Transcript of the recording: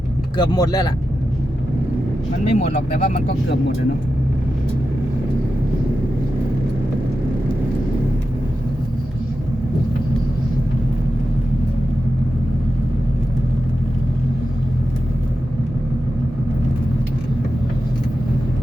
เกือบหมดแล้วล่ะ มันไม่หมดหรอกแต่ว่ามันก็เกือบหมดแล้วเนาะ